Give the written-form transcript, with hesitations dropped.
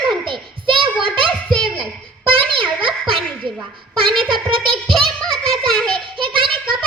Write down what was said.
म्हणते, "Save water, save life." पाणी अडवा, पाणी जिरवा. पाण्याचा प्रत्येक थेंब महत्वाचा आहे. हे गाणे.